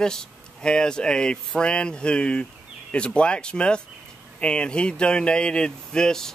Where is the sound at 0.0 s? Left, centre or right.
Centre.